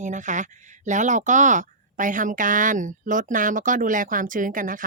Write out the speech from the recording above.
นี่นะคะ แล้วเราก็ไปทำการรดน้ำแล้วก็ดูแลความชื้นกันนะคะ